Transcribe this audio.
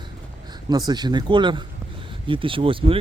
Насичений колір. 2008 рік.